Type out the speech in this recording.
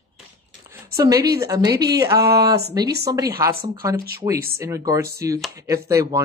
So maybe somebody had some kind of choice in regards to if they want.